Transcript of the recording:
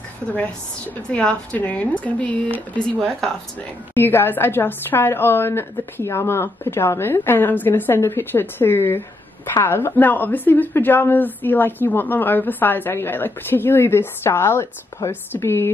For the rest of the afternoon. It's gonna be a busy work afternoon. You guys, I just tried on the Piyama pajamas and I was gonna send a picture to Pav. Now obviously with pajamas, you want them oversized anyway, like particularly this style, it's supposed to be